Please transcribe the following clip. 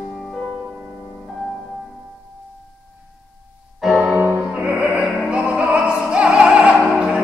(no speech)